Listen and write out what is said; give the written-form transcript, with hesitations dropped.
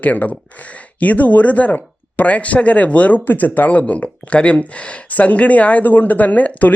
േണ്ടതും. ഇത് ഒരു തരം പ്രേക്ഷകരെ വെറുപ്പിച്ച് തള്ളുന്നുണ്ട്. കാര്യം സംഗിണി ആയതുകൊണ്ട് തന്നെ.